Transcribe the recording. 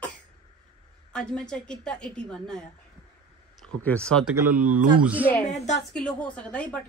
اج میں چیک کیتا، 81 آیا۔ Okay، 7 kilo loose. میں 10 کلو ہو سکدا سی، بٹ۔